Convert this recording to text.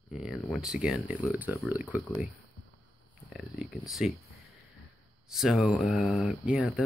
And once again, it loads up really quickly, as you can see. So, yeah, that